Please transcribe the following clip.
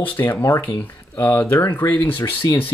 Stamp marking. Their engravings are CNC.